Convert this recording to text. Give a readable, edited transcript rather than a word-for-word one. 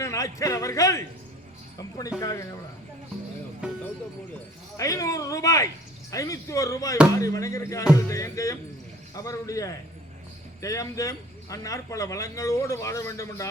நாய்க்கர் அவர்கள் கம்பெனிக்காக எவ்வளவு 500 ரூபாய், 501 ரூபாய் வாரி வழங்கியிருக்கிறார்கள். ஜெயம் ஜெயம். அவருடைய ஜெயம் ஜெயம். அன்னார் பல வளங்களோடு வாழ வேண்டும் என்று.